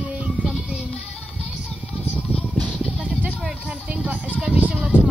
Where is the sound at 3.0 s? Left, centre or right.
Right.